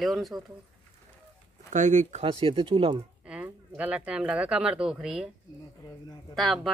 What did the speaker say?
उनसो तो। काई काई खासियत है चूल्हा में? हैं? गलत टाइम लगा, कमर दुख रही है। तब।